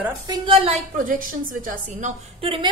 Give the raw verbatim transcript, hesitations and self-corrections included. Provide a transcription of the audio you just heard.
Are finger-like projections which are seen. Now, to remember